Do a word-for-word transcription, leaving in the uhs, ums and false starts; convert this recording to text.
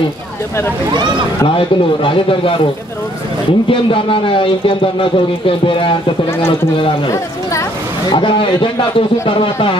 నాయకులు రాజేందర్ గారు ఇంకేం ధర్నా ఇంకేం ధర్నా చౌక్ ఇంకేం పేరా అంత తెలంగాణ వచ్చింది కదా అన్నాడు. అక్కడ ఎజెండా చూసిన తర్వాత.